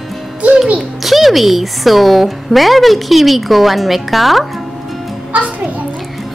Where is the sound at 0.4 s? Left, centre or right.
Right.